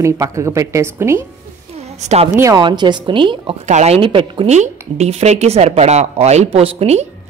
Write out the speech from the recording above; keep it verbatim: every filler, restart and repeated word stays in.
పక్కకు పెట్టేసుకుని స్టవ్ని ఆన్ చేసుకుని ఒక కడాయిని పెట్టుకుని డీప్ ఫ్రైకి సరిపడా ఆయిల్ పోసుకుని.